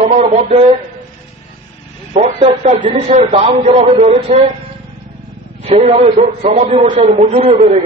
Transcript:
সময়ের মধ্যে প্রত্যেকটা জিনিসের দাম যেভাবে বেড়েছে, সেইভাবে শ্রম দিবসের মজুরিও বেড়ে।